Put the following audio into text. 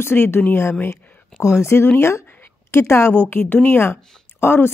दूसरी दुनिया में। कौन सी दुनिया? किताबों की दुनिया। और उसे।